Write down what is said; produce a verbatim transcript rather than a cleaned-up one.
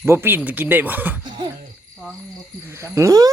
บ่ปิ้นจะกินได้บ่ ฟองบ่กินจัง อื้อ